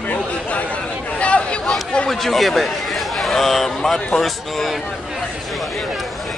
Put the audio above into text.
What would you give it? My personal